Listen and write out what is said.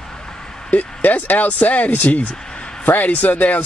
That's outside of Jesus. Friday sundown,